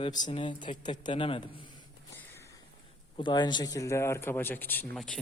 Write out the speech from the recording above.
Hepsini tek tek denemedim. Bu da aynı şekilde arka bacak için makine.